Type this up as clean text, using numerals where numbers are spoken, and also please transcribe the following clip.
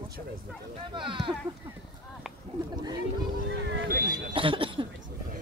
Sebezni kell.